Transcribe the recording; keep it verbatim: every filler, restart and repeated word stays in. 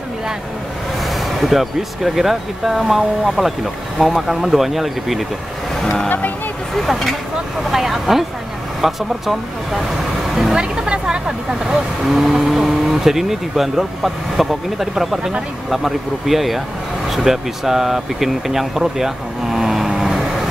Sembilan. Udah habis, kira-kira kita mau apa lagi, Nok? Mau makan mendoannya lagi dibikin itu. Nah. Kita pengennya itu sih bakso mercon, coba kayak apa hmm? rasanya? Bakso mercon. Coba. Dan kemarin kita penasaran kehabisan terus. Hmm, jadi ini dibanderol kupat Bangkok ini tadi berapa harganya? delapan ribu rupiah ya. Sudah bisa bikin kenyang perut ya. Hmm.